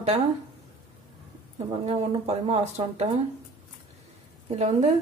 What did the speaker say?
இந்த பாருங்க, ஒன்றும் பாதியமாக அரைச்சிட்டு வந்துட்டேன். இதில் வந்து